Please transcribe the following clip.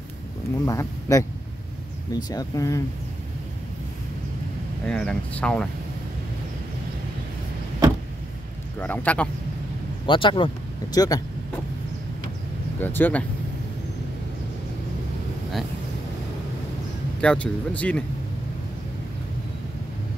Cũng muốn bán. Đây, mình sẽ đây là đằng sau này. Cửa đóng chắc không? Quá chắc luôn. Cửa trước này. Cửa trước này. Đấy. Keo chỉ vẫn zin này.